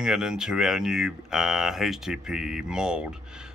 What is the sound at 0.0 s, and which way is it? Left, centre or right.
Speech, centre.